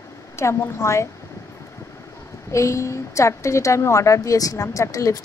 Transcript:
কেমন হয়। এই চারটে যেটা আমি অর্ডার দিয়েছিলাম, চারটে লিপস্টিক।